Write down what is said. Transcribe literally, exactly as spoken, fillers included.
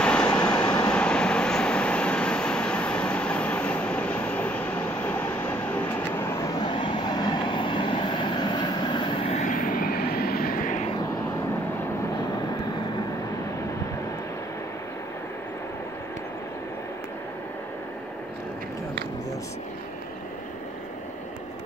Camping yer.